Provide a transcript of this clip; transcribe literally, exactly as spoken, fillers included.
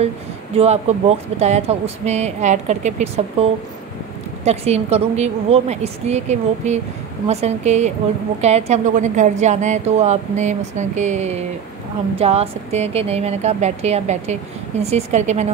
जो आपको बॉक्स बताया था उसमें ऐड करके फिर सबको तकसीम करूँगी। वो मैं इसलिए कि वो फिर मसलन के वो कह रहे थे हम लोगों ने घर जाना है तो आपने मसलन के हम जा सकते हैं कि नहीं। मैंने कहा बैठे या बैठे, इंसिस्ट करके मैंने।